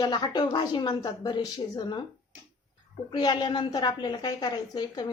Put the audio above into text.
याला हटव भाजी म्हणतात बरेचसे जण. उकळी आल्यानंतर आपल्याला काय करायचं आहे, कमी.